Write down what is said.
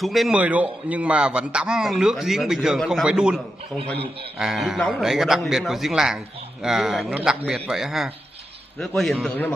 Xuống đến 10 độ nhưng mà vẫn tắm nước giếng bình thường, không phải đun. Không phải đun. À, nước nóng đấy cái đặc biệt của giếng làng. À, nó đặc biệt vậy ha. Nó có hiện tượng.